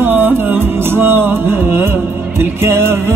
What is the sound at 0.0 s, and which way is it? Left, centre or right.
Music, right.